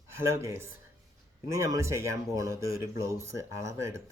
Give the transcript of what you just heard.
Hello guys, ഇന്ന് നമ്മൾ ചെയ്യാൻ പോണത് ഒരു ബ്ലൗസ് അളവെടുത്ത്.